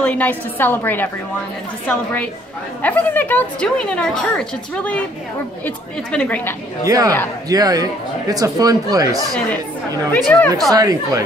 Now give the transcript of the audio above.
Really nice to celebrate everyone and to celebrate everything that God's doing in our church. It's been a great night. Yeah, it's a fun place. It is. You know, it's an exciting place.